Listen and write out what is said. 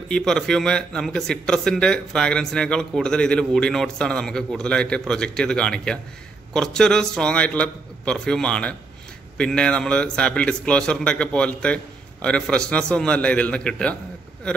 ഈ പെർഫ്യൂം നമുക്ക് സിട്രസിന്റെ ഫ്രാഗ്രൻസിനേക്കാൾ കൂടുതൽ ഇതിൽ വൂഡി നോട്ട്സ് ആണ് നമുക്ക് കൂടുതലായിട്ട് പ്രൊജക്റ്റ് ചെയ്ത് കാണിക്കുക. കുറച്ചൊരു സ്ട്രോങ് ആയിട്ടുള്ള പെർഫ്യൂമാണ്. പിന്നെ നമ്മൾ സാപ്പിൾ ഡിസ്ക്ലോഷറിന്റെ ഒക്കെ പോലത്തെ ഒരു ഫ്രഷ്നെസ് ഒന്നുമല്ല ഇതിൽ നിന്ന് കിട്ടുക. ഒരു